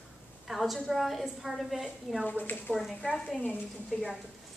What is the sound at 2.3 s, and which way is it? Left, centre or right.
Speech, left.